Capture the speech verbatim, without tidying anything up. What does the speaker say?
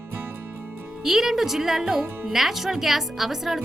ఈ రెండు జిల్లాల్లో నేచురల్ గ్యాస్ అవసరాలు.